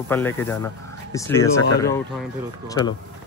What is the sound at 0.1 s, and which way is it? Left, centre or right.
Speech, centre.